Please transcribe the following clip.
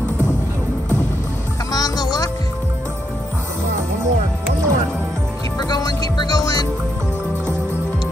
Come on, the luck. Come on, one more, one more. Keep her going, keep her going.